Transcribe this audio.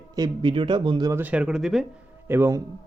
এই ভিডিওটা বন্ধুদের মাঝে শেয়ার করে দিবে এবং।